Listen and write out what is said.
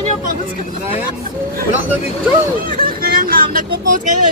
Niyo, post ka. Wala na picture. Kaya nga, nagpo-post kayo.